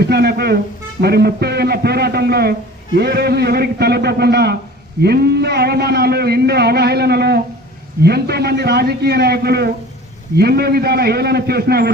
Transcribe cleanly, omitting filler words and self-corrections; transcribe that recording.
కృష్ణకు మరి 30 ఏళ్ల పోరాటంలో ఏ రోజు ఎవరికి తలపకుండా ఎన్నో అవమానాలు, ఎన్నో అవహేళనలు, ఎంతో మంది రాజకీయ నాయకులు ఎన్నో విధాల హేళన చేసినా కూడా.